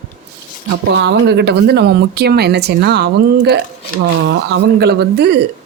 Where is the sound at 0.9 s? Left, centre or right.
Right.